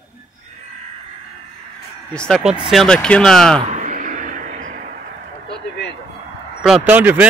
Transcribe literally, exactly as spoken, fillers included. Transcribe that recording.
Isso está acontecendo aqui na Plantão de venda. Plantão de venda.